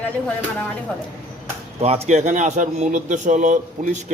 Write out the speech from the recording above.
গালি করে, মারামারি করে। তো আজকে এখানে আসার মূল উদ্দেশ্য হলো পুলিশ।